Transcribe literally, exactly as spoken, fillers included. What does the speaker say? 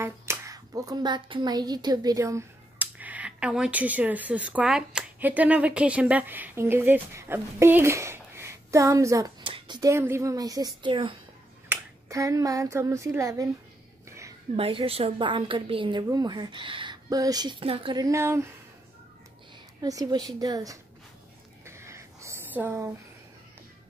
Welcome back to my YouTube video. I want you to subscribe, hit the notification bell, and give this a big thumbs up. Today I'm leaving my sister ten months, almost eleven, by herself, but I'm gonna be in the room with her. But she's not gonna know. Let's see what she does. So.